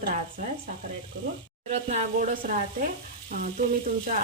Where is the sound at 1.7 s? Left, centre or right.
Right.